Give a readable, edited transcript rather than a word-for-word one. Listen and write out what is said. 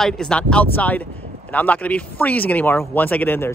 It's not outside, and I'm not going to be freezing anymore once I get in there.